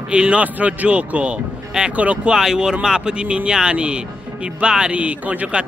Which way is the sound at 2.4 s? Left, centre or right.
Centre.